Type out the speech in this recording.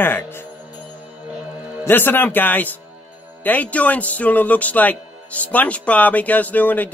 Listen up, guys. They doing soon. It looks like SpongeBob because they're doing.